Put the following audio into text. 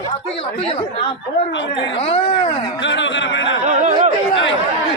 தூக்கிடலாம், தூக்கிடலாம்.